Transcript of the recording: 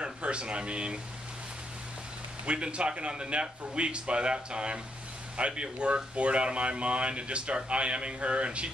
In person, I mean. We'd been talking on the net for weeks by that time. I'd be at work, bored out of my mind, and just start IMing her, and she'd